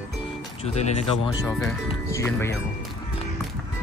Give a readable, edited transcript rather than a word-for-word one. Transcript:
जूते लेने का बहुत शौक है सृजन भैया को।